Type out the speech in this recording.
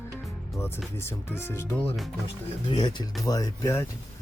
28 тисяч доларів коштує, двигатель 2,5.